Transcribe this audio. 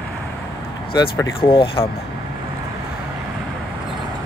So that's pretty cool.